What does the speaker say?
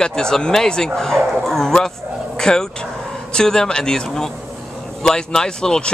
Got this amazing rough coat to them and these nice little